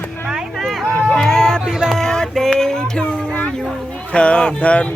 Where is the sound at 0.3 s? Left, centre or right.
Centre.